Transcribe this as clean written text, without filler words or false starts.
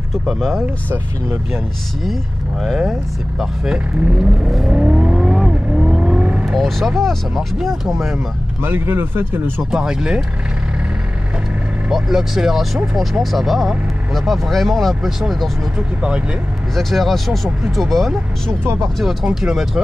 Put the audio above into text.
Plutôt pas mal, ça filme bien ici. Ouais, c'est parfait. Oh, ça va, ça marche bien quand même. Malgré le fait qu'elle ne soit pas réglée. Bon, l'accélération, franchement, ça va, hein. On n'a pas vraiment l'impression d'être dans une auto qui n'est pas réglée. Les accélérations sont plutôt bonnes, surtout à partir de 30 km/h.